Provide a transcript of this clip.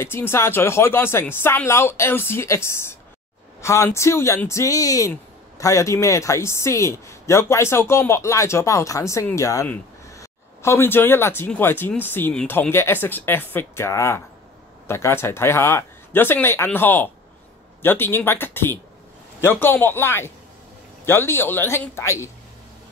尖沙咀海港城3樓 LCX 行超人展，睇下有啲咩睇先。有怪獸哥莫拉，仲有巴洛坦星人，後邊仲有一辣展櫃展示唔同嘅 SHF figure，大家一齊睇下。有勝利銀河，有電影版吉田，有哥莫拉，有 Leo 兩兄弟。